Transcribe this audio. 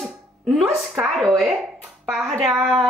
No es caro, ¿eh? Para